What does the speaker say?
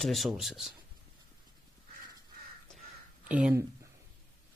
Resources in.